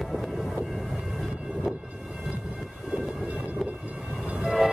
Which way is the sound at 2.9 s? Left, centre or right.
Centre.